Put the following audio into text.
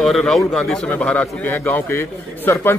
और राहुल गांधी इस समय बाहर आ चुके हैं। गांव के सरपंच।